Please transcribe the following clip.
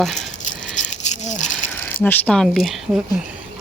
На штамбі.